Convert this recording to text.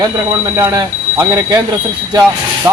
കേന്ദ്ര ഗവൺമെന്റാണ്. അങ്ങനെ കേന്ദ്രം സൃഷ്ടിച്ച.